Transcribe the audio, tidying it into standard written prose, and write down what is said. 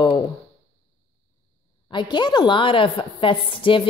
I get a lot of festivity.